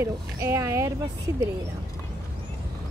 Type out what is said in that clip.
É a erva cidreira.